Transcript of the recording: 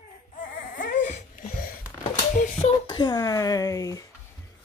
It's okay.